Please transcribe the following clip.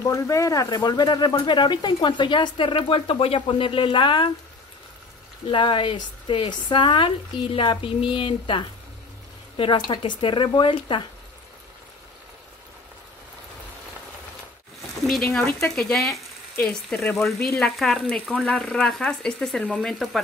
Revolver, a revolver, a revolver. Ahorita en cuanto ya esté revuelto voy a ponerle la sal y la pimienta, pero hasta que esté revuelta. Miren, ahorita que ya revolví la carne con las rajas, este es el momento para